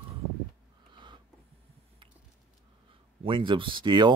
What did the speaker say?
Wings of Steel.